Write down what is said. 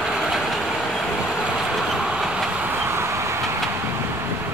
(no speech)